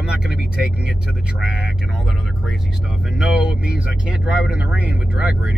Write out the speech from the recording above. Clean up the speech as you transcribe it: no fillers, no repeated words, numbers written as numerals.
I'm not going to be taking it to the track and all that other crazy stuff. And no, it means I can't drive it in the rain with drag radial.